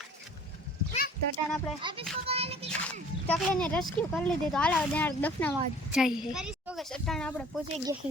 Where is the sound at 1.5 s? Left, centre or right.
Centre.